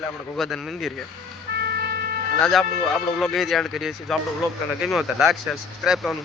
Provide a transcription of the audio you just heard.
આપણે ઘોઘાધામ મંદિર છે. અને આજે આપણો વ્લોગ એ જ એન્ડ કરીએ છીએ. જો આપણો વ્લોગ તમને ગમ્યો હોય તો like, share, subscribe કરવાનું.